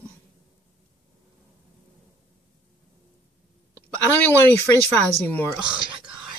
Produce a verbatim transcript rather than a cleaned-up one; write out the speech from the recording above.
But I don't even want any French fries anymore. Oh my